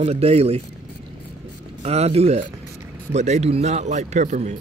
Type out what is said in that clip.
On the daily. I do that. But they do not like peppermint.